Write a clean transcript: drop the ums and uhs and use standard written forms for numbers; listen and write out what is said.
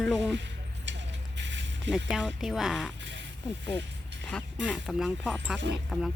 ลุงนะเจ้า ตี้ว่าเปิ้นปลูกผักน่ะ ก่ำลังเพาะผักเนี่ย ก่ำลัง